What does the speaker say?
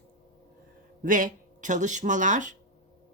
Ve çalışmalar.